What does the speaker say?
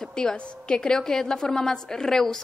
Que creo que es la forma más rebuscada.